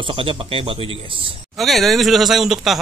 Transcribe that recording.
Gosok aja pakai batu aja guys. Oke, dan ini sudah selesai untuk tahap.